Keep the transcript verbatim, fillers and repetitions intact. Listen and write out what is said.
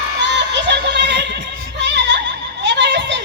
তো কিশোর কুমারের হয়ে গেল, এবার এসছে।